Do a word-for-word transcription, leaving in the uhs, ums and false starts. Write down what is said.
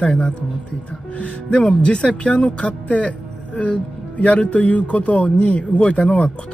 たいなと思っていた。でも実際ピアノ買ってやるということに動いたのは今